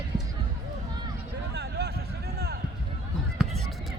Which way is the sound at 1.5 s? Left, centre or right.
Right.